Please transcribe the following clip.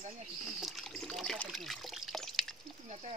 Tanzania kichungi, naogopa chumvi. Sisi tunataka.